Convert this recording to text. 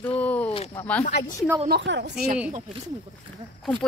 Duk mamang. Agi sino nokhla rok siya kung phai sumui kotok. Khumpui.